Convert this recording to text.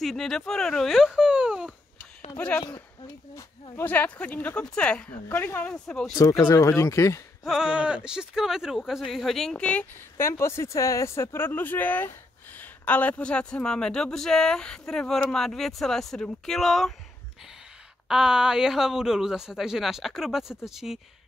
Dny do porodu, juchu! Pořád chodím do kopce. Kolik máme za sebou? Co ukazují hodinky? 6 kilometrů ukazují hodinky. Tempo sice se prodlužuje, ale pořád se máme dobře. Trevor má 2,7 kilo a je hlavou dolů zase, takže náš akrobat se točí.